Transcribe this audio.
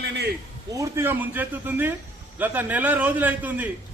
పూర్తిగా ముంచెత్తుతుంది. గత నెల రోజులైతుంది.